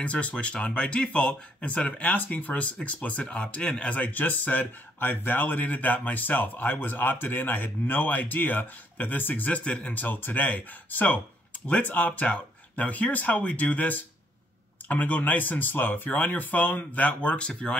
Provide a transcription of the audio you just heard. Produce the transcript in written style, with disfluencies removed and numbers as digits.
Are switched on by default instead of asking for an explicit opt-in. As I just said, I validated that myself. I was opted in. I had no idea that this existed until today. So let's opt out. Now here's how we do this. I'm going to go nice and slow. If you're on your phone, that works. If you're on